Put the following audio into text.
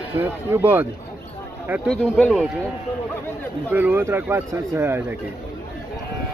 E o bode? É tudo um pelo outro, né? Um pelo outro é R$ 400 aqui.